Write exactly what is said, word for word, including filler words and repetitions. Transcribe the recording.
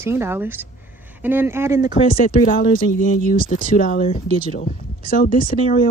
dollars. And then add in the Crest at three dollars and you then use the two dollar digital. So this scenario